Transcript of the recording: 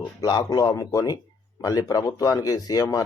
బ్లాక్లో అమ్ముకొని మళ్ళీ ప్రభుత్వానికి CMR.